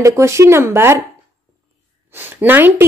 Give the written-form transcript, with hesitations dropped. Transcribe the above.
Question number 90.